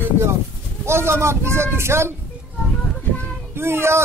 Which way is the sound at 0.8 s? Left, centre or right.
Right.